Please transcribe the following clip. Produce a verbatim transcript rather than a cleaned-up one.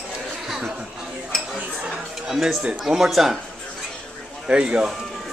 I missed it. One more time. There you go.